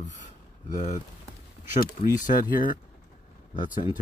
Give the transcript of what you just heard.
The trip reset here. That's an